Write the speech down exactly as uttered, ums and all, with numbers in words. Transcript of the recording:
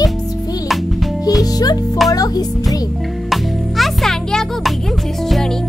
Keeps feeling he should follow his dream. As Santiago begins his journey,